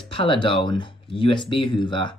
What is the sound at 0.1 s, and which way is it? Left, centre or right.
Speech, centre.